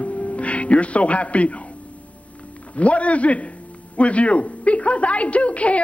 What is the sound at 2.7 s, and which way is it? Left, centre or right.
A woman's voice, left.